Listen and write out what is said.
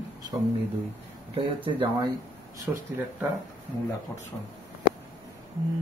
সঙ্গে দই। এটাই হচ্ছে জামাই ষষ্ঠীর একটা মূল আকর্ষণ।